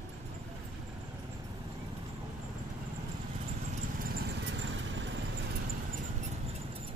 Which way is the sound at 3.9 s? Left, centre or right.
Right.